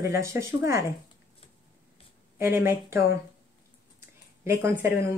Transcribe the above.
Le lascio asciugare e le metto, le conservo in un